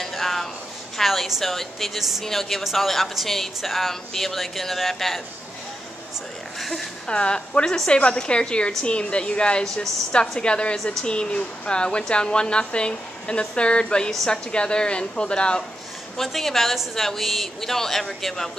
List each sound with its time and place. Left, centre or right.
0.0 s a sound: centre
0.9 s a woman's voice: centre
7.1 s a woman's voice: centre
16.2 s a woman's voice: centre